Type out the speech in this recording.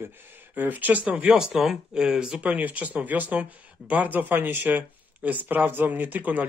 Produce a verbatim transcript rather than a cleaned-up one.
Wczesną wiosną, zupełnie wczesną wiosną, bardzo fajnie się sprawdzą nie tylko na